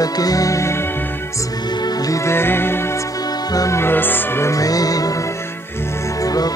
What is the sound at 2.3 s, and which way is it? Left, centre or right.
Music, left.